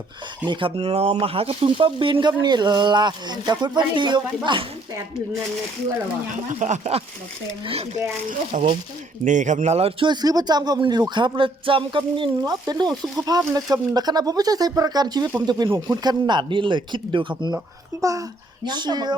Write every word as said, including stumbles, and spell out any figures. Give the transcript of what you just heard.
นี่ครับเรามาหากับคุณป้าบินครับนี่ล่ะกับคุณป้าตีครับ แปดถึงนั่นนะเชื่อหรอวะ แดง ครับผมนี่ครับนะเราช่วยซื้อประจำครับลูกค้าประจำครับนี่นะเป็นห่วงสุขภาพนะครับนะขณะผมไม่ใช่ไทยประกันชีวิตผมจะเป็นห่วงคุณขนาดนี้เลยคิดดูครับเนาะบ้าเชียว